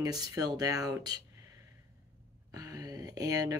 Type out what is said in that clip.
Is filled out. And